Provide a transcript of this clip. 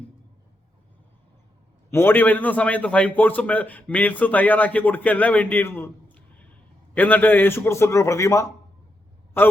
മോഡി വരുന്ന സമയത്ത് 5 course meals തയ്യാറാക്കി കൊടുക്കുകയല്ല വേണ്ടിയിരുന്നത്. എന്നിട്ട് യേശുക്രിസ്തുവിന്റെ പ്രതിമ അത്.